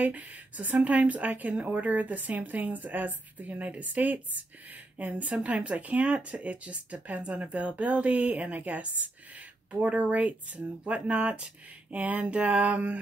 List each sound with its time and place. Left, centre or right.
0.0 s a woman's voice: right